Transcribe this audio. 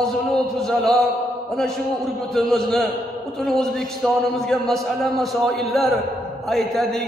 Fozil fuzalo mana shu Urgutimizni, butun O'zbekistonimizga masala masoillar aytadigan.